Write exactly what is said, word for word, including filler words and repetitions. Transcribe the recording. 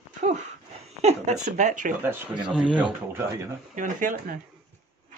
Whew. That's the battery. Got that swinging off your belt all day, you know. You want to feel it now?